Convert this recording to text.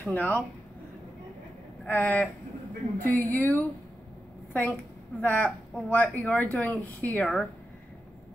No. Do you think that what you're doing here